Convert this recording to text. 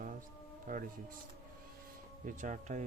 36। এই চারটা।